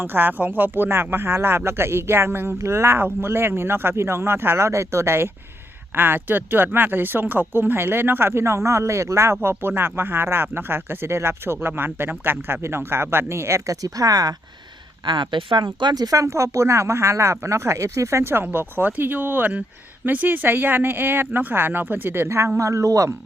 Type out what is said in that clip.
ค่ะของพ่อปู่นาคมหาลาภแล้วก็อีกอย่างหนึ่งเล่าวมื้อแรกนี่เนาะค่ะพี่น้องเนาะถ้าเราได้ตัวใด จวดจวดๆมากก็สิส่งเขากลุ่มให้เลยเนาะค่ะพี่น้องเนาะเลขเล่าวพ่อปู่นาคมหาลาภเนาะค่ะก็สิได้รับโชครับมันไปน้ำกันค่ะพี่น้องค่ะบัดนี้แอดก็สิพา ไปฟังก่อนสิฟังพ่อปู่นาคมหาลาภเนาะค่ะ FC แฟนช่องบอกขอที่อยู่อั่นแม่ชีสายยาในแอดเนาะค่ะเนาะเพิ่นสิเดินทางมาร่วม